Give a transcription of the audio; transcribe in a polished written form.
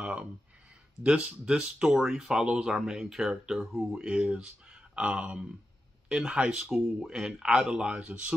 This story follows our main character who is in high school and idolizes